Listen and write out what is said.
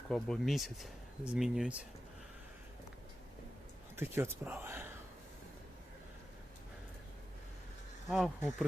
Або місяць змінюється. Такі от справи. А у